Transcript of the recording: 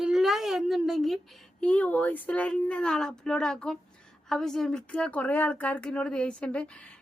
ഇല്ല എന്നുണ്ടെങ്കിൽ ഈ വോയിസിൽ തന്നെ നാളെ അപ്ലോഡാക്കും. അപ്പോൾ ക്ഷമിക്കുക, കുറേ ആൾക്കാർക്ക് എന്നോട് ദേഷ്യമുണ്ട്.